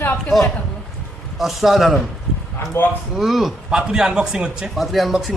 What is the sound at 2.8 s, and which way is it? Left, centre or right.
Speech, left.